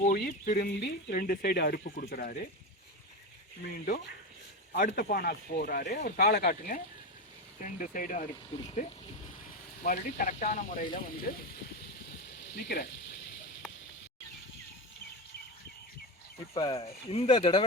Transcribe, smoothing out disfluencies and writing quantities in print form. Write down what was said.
போய் திரும்பி ரெண்டு சைடு அறுப்பு கொடுக்குறாரு. மீண்டும் அடுத்த பானாக்கு போகிறாரு. ஒரு காலை காட்டுங்க. ரெண்டு சைடும் அறுப்பு கொடுத்து மறுபடியும் கரெக்டான முறையில் வந்து நிற்கிறார். இப்போ இந்த தடவை.